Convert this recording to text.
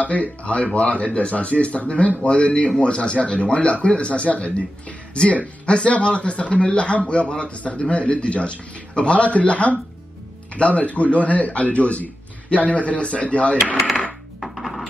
هاي بهارات عنده أساسية يستخدمهن، وهذني مو أساسيات عندهم، أنا لا كل الأساسيات عندي. زين هسه يا بهارات تستخدمها للحم ويا بهارات تستخدمها للدجاج. بهارات اللحم دائما تكون لونها على جوزي، يعني مثلا هسه عندي هاي.